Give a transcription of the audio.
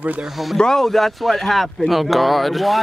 Over their home. Bro, that's what happened. Oh God.